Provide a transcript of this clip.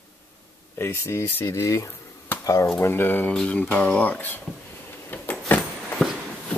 AC, CD, power windows, and power locks.